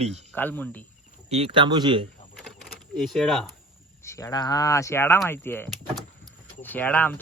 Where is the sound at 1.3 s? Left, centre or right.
Right.